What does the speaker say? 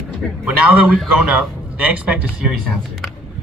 But now that we've grown up, they expect a serious answer.